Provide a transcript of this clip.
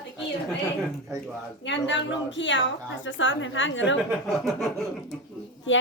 ตะกี้เลย ใครกว่า งานดองลุงเขียวพาจะซ้อนให้พังกันลูก